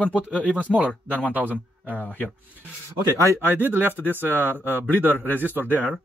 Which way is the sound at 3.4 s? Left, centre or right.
Right.